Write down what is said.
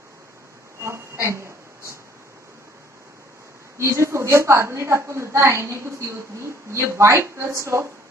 Of NaOH। ये जो sodium carbonate आपको मिलता है Na2CO3, ये white crust of